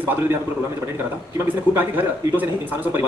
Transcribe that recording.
बात हुई थी, पूरा प्रोग्राम में जब अटेंड करा था कि मैम किसी ने खूब कहा कि घर ईंटों से नहीं, इंसानों से और परिवार।